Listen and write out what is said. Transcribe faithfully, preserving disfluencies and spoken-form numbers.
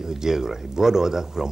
Geography, word order from.